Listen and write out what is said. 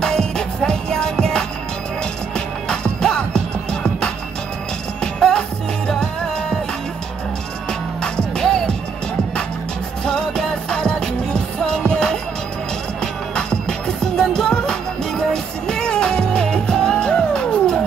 내일이 태양에 아스라이 스쳐가 사라진 유성에 그 순간도 네가 있으니.